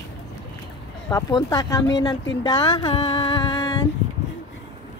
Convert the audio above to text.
Papunta kami ng tindahan.